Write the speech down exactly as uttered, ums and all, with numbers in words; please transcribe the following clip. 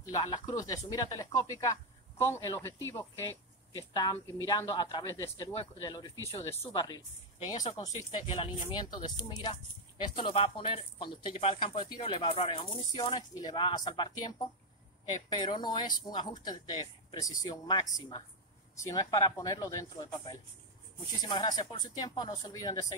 La, la cruz de su mira telescópica con el objetivo que, que están mirando a través del hueco, del orificio de su barril. En eso consiste el alineamiento de su mira. Esto lo va a poner cuando usted lleva al campo de tiro, le va a ahorrar en municiones y le va a salvar tiempo, eh, pero no es un ajuste de precisión máxima, sino es para ponerlo dentro del papel. Muchísimas gracias por su tiempo. No se olviden de seguir.